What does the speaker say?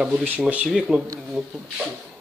Будущий мощевик, ну,